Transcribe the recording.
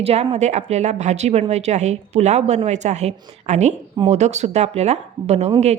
ज्यामध्ये आपल्याला भाजी बनवायची आहे, पुलाव बनवायचा आहे आणि मोदकसुद्धा आपल्याला बनवून घ्यायचे.